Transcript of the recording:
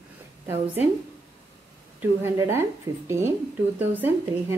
1215, 2300.